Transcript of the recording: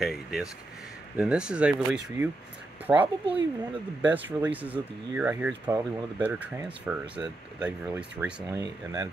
Disc, then this is a release for you. Probably one of the best releases of the year. I hear it's probably one of the better transfers that they've released recently, and that